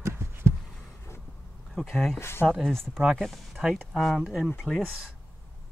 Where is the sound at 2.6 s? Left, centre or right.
Centre.